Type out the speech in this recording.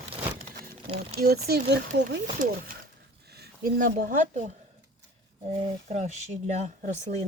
От. І оцей верховий торф, він набагато кращий для рослин.